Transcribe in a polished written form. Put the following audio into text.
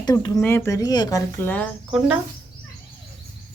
விட்டுருமே பெரிய கருக்கில் கொண்டா.